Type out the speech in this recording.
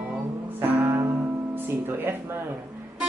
3 4 ตัว F มา